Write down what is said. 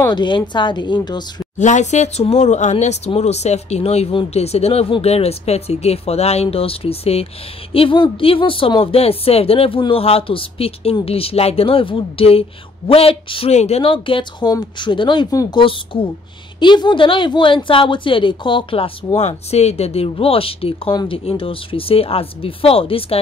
Dey enter the industry like say tomorrow and next tomorrow sef e no even dey. Say dem no even get respect again for that industry. Say even some of them sef, dem no even know how to speak English. Like dem no even dey well trained, dem no get home trained, dem no even go school, even dem no even enter wetin dem dey call class 1. Say dem dey rush dey come the industry. Say as before, this kind.